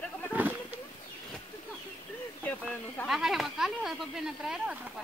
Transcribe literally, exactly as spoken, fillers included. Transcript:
Bájale guacal, hijo, después viene a traer otro.